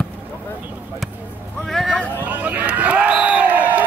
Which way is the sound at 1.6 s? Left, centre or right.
Centre.